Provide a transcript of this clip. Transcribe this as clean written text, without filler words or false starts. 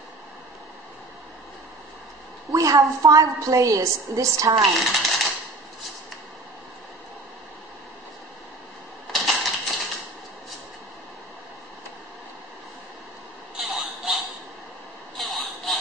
We have 5 players this time.